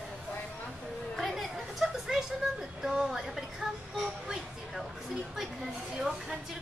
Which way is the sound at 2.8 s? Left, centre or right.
Centre.